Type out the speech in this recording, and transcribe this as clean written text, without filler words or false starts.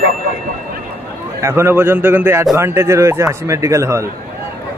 এখনো পর্যন্ত কিন্তু অ্যাডভান্টেজে রয়েছে হাসি মেডিকেল হল।